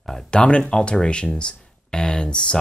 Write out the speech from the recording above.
dominant alterations and